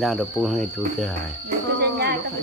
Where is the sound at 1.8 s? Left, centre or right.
Right.